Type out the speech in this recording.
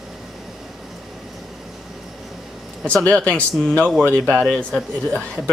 And some of the other things noteworthy about it is that it